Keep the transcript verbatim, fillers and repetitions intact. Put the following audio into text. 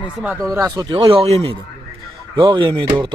Motorda расход yo'q, yog' yemaydi. Yog' yemaydi, o'rtoq.